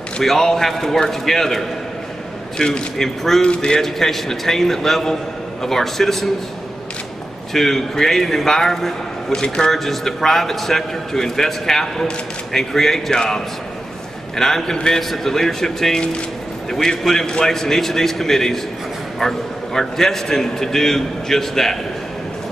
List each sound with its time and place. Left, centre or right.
0.2 s a man's voice: centre
3.8 s a man's voice: centre
7.5 s a man's voice: centre